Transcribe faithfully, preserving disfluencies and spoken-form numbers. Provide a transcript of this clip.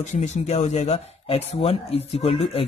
Approximation क्या हो जाएगा, x one is equal to.